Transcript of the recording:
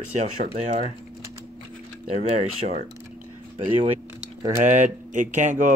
See how short they are? They're very short. But anyway, her head, it can't go